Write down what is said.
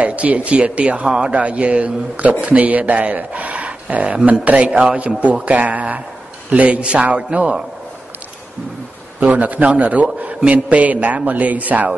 ជាឧទាហរណ៍ដល់យើងគ្រប់គ្នាដែលមិនត្រេកអរចំពោះការលេងសើចនោះ ព្រោះនៅក្នុងនរកមានពេលណាមកលេងសើច។